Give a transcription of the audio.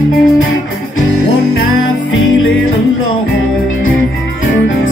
One night feeling alone.